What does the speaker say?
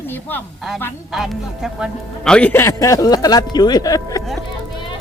มีพร้อมฝัน อันนี้สักวัน เอาอีก รัดคิวอีก